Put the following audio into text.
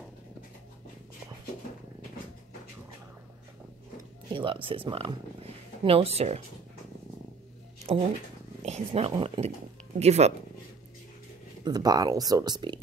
He loves his mom. No, sir. Oh, he's not wanting to give up the bottle, so to speak.